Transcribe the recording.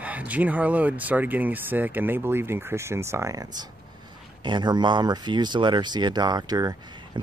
Jean Harlow had started getting sick, and they believed in Christian Science. And her mom refused to let her see a doctor. And